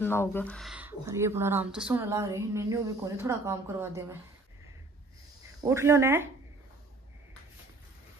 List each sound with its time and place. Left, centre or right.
0.0 s speech: centre
5.6 s speech: centre